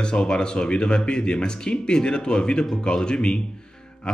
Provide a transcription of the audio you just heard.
Salvar a sua vida vai perder, mas quem perder a tua vida por causa de mim, a